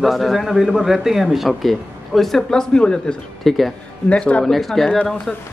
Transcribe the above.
10 design available रहते हैं हमेशा। ओके। और इससे प्लस भी हो जाते हैं सर। ठीक है। नेक्स्ट आपको दिखाने जा रहा हूँ सर।